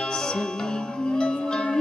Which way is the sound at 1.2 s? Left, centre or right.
Left.